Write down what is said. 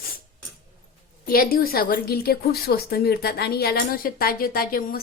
या दिवसावर गिलके खूप स्वस्त मिळतात आणि याला ना असे ताजे ताजे मस्त.